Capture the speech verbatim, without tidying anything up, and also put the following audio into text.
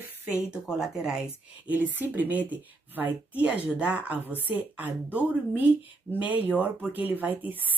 Efeitos colaterais. Ele simplesmente vai te ajudar a você a dormir melhor, porque ele vai te